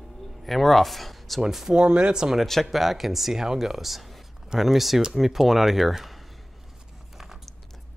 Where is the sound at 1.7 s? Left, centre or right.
Right.